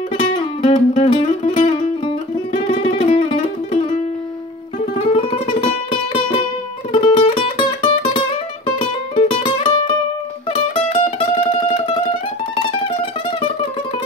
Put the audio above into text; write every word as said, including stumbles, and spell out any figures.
(no speech)